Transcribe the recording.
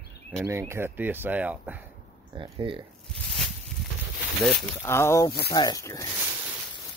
And then cut this out right here. This is all for pasture.